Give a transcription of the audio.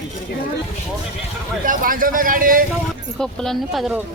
ఈ పప్పులన్నీ 10 రూపాయలు.